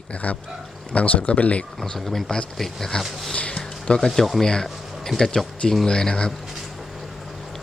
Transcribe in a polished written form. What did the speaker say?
นะครับ บางส่วนก็เป็นเหล็ก บางส่วนก็เป็นพลาสติกนะครับ ตัวกระจกเนี่ยเป็นกระจกจริงเลยนะครับ